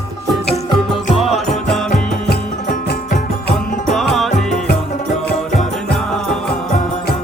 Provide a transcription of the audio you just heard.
সে যে ছিল বড় দামি, অন্তরে অন্তর আর নাই।